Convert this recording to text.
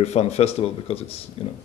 Fun festival because it's, you know,